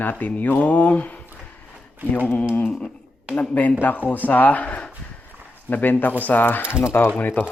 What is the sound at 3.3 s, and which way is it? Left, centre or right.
Speech, left.